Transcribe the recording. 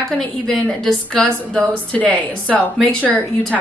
Not gonna even discuss those today, so make sure you tap